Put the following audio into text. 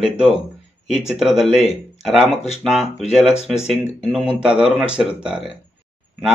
ಈ ಚಿತ್ರದಲ್ಲಿ ರಾಮಕೃಷ್ಣ, ವಿಜಯಲಕ್ಷ್ಮಿ ಸಿಂಗ್ ಇನ್ನು ಮುಂತಾದವರು ನಟಿಸಿರುತ್ತಾರೆ.